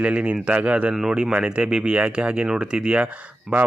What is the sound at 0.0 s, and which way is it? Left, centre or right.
Speech, right.